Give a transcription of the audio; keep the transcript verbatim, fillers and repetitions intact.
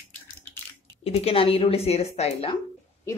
ಇದಕ್ಕೆ ನಾನು ಈರುಳ್ಳಿ ಸೇರಿಸ್ತಾ ಇಲ್ಲ.